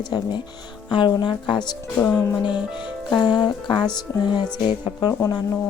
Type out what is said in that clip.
যাবে। আর ওনার কাজ মানে কাজ আছে, তারপর অন্যান্য।